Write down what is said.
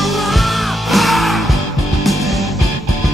Rock.